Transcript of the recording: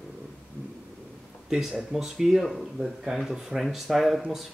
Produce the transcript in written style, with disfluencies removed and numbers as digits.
This atmosphere, that kind of French style atmosphere.